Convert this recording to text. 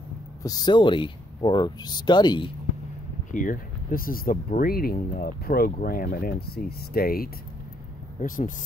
Facility or study here. This is the breeding program at NC State. There's some